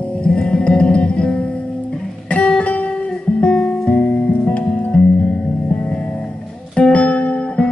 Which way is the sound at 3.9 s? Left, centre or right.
Left.